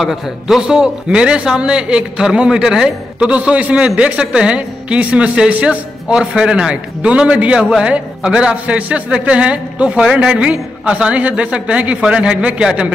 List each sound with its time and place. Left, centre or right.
0.0 s a man's voice: centre